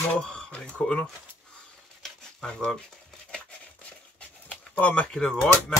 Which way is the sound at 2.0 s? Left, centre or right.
Centre.